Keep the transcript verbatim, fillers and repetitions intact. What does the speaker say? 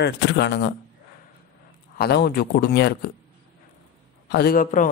எடுத்துருக்கானுங்க. அதான் கொஞ்சம் கொடுமையாக இருக்குது. அதுக்கப்புறம்.